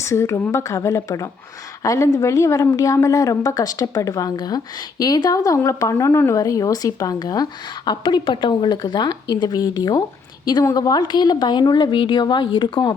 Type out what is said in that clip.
ரொம்ப கவலைப்படும். அதுலேருந்து வெளியே வர முடியாமலாம் ரொம்ப கஷ்டப்படுவாங்க. ஏதாவது அவங்கள பண்ணணும்னு வர யோசிப்பாங்க. அப்படிப்பட்டவங்களுக்கு தான் இந்த வீடியோ. இது உங்கள் வாழ்க்கையில் பயனுள்ள வீடியோவாக இருக்கும்.